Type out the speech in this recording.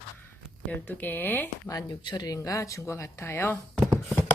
12개에 16,000원인가 준 것 같아요.